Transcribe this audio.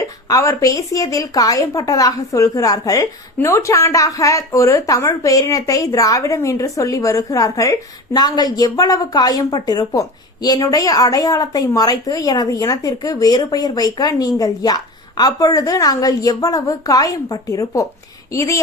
அவர் பேசியதில் காயம்பட்டதாக சொல்கிறார்கள். நூற்றாண்டாக ஒரு தமிழ் பேரினத்தை திராவிடம் என்று சொல்லி வருகிறார்கள். நாங்கள் எவ்வளவு காயம்பட்டிருப்போம். என்னுடைய அடையாளத்தை மறைத்து எனது இனத்திற்கு வேறு பெயர் வைக்க நீங்கள் யார்? அப்பொழுது நாங்கள் எவ்வளவு காயம்பட்டிருப்போம். இது.